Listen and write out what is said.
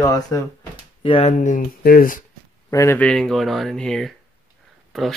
Awesome. Yeah, and then there's renovating going on in here, but I'll